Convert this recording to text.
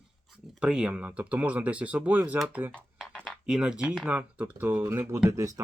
Приємна. Тобто можна десь і з собою взяти, і надійна, тобто не буде десь там.